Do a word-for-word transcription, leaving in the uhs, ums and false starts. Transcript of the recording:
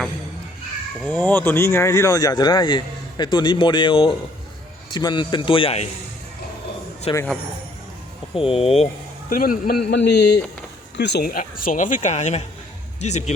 โอ้ตัวนี้ไงที่เราอยากจะได้ไอตัวนี้โมเดล ที่มันเป็นตัวใหญ่ ใช่ไหมครับ โอ้โห ตัวนี้มันมันมันมีคือส่งส่งแอฟริกาใช่ไหม ยี่สิบกิโล